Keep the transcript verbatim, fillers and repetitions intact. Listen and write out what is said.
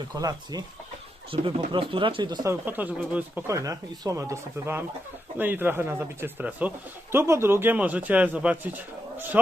Kolacji, żeby po prostu raczej dostały po to, żeby były spokojne i słomę dosypywałem, no i trochę na zabicie stresu. Tu po drugie możecie zobaczyć.